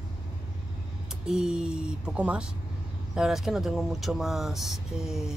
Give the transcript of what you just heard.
Y poco más. La verdad es que no tengo mucho más.